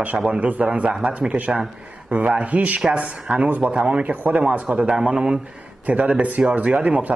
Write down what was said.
شبانه روز دارن زحمت می‌کشن و هیچ کس هنوز با تمامی که خود ما از کادر درمانمون تعداد بسیار زیادی مبتلا.